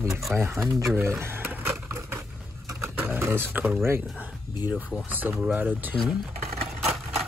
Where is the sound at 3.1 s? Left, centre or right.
Right.